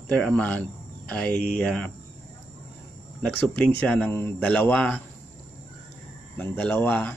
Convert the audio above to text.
After a month ay nagsupling siya ng dalawa.